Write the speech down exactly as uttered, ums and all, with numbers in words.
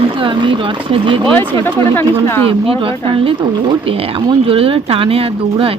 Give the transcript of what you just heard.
তো আমি রথ সাজিয়ে দিয়েছি। অ্যাকচুয়ালি কী বলতো, এমনি রথ টানলে তো ও এমন জোরে জোরে টানে আর দৌড়ায়।